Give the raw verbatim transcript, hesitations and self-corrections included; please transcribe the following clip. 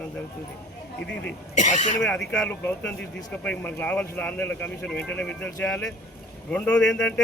జరుగుతుంది. ఇది ఇది తక్షణమే అధికారులు ప్రభుత్వం తీసి తీసుకుపోయి మాకు రావాల్సిన ఆరు నెలల కమిషన్ వెంటనే విడుదల చేయాలి. రెండోది ఏంటంటే.